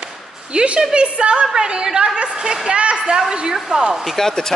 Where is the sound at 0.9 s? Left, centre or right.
Right.